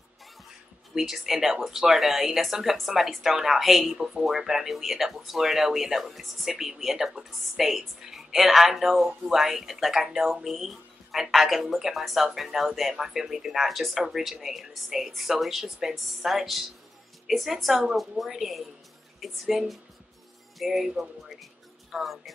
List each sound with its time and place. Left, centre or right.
0.9 s a woman's voice: centre